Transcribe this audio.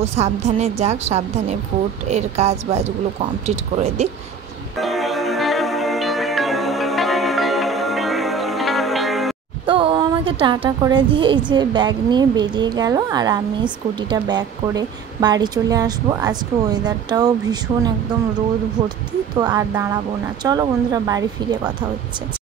সাবধানে যাক, সাবধানে ভোটের কাজ বাজগুলো কমপ্লিট করে দিক। তো ও আমাকে টাটা করে দিয়ে এই যে ব্যাগ নিয়ে বেরিয়ে গেল, আর আমি স্কুটিটা ব্যাক করে বাড়ি চলে আসবো। আজকে ওয়েদারটাও ভীষণ একদম রোদ ভর্তি, তো আর দাঁড়াবো না। চলো বন্ধুরা, বাড়ি ফিরে কথা হচ্ছে।